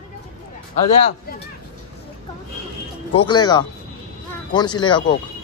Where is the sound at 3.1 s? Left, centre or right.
Centre.